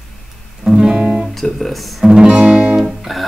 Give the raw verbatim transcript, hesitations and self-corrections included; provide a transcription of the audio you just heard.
to this.